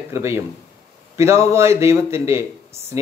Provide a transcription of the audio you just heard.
കൃപയും പിതാവായ ദൈവത്തിന്റെ.